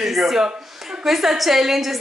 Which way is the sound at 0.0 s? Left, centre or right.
Centre.